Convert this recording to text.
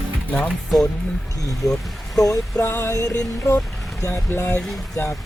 น้ำฝนที่หยดโปรยปรายรินรดหยาดไหลจาก